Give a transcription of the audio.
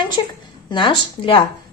Наш для.